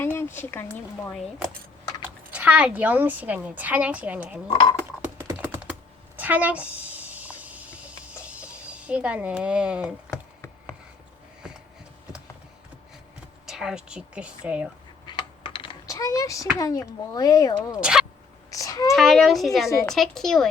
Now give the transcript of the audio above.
찬양 시간이 뭐예요? 촬영 시간이에요. 찬양 시간이 아니에요. 찬양 시간은 잘 수 있겠어요. 찬양 시간이 뭐예요? 촬영 시간은 체키오예요.